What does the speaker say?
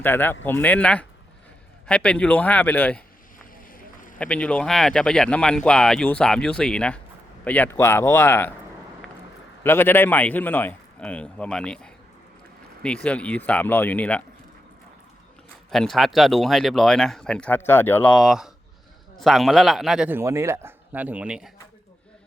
แต่ถ้าผมเน้นนะ ให้เป็นยูโร5ไปเลย ให้เป็นยูโร5จะประหยัดน้ำมันกว่า U3 U4 นะ ประหยัดกว่าเพราะว่า แล้วก็จะได้ใหม่ขึ้นมาหน่อย เออ ประมาณนี้ นี่เครื่อง E3 รออยู่นี่ละ แผ่นคลัตช์ก็ดูให้เรียบร้อยนะ แผ่นคลัตช์ก็เดี๋ยวรอสั่งมาแล้วล่ะ น่าจะถึงวันนี้แหละ น่าถึงวันนี้